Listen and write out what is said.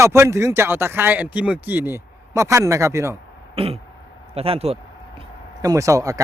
เพิ่นถึงจะเอาตะข่ายอันที่เมื่อกี้นี่มาพันนะครับพี่น้อง ประทานโทษ ยามมื้อเช้าอากาศ